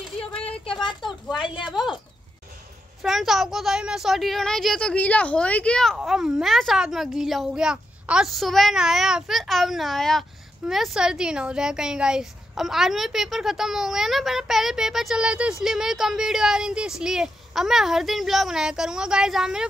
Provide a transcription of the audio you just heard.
Video बनाने के बाद तो उठवाई लेबो। फ्रेंड्स आपको तो मैं सॉरी रहना, ये तो गीला हो ही गया और मैं साथ में गीला हो गया। आज सुबह नहाया फिर अब नहाया, मैं सर्दी ना हो जाए कहीं गाइस। अब आज मेरे पेपर ख़त्म हो गए ना, मैंने पहले पेपर चल रहे थे इसलिए मेरी कम वीडियो आ रही थी, इसलिए अब मैं हर दिन ब्लॉग बनाया करूँगा गाइस। आप मेरे।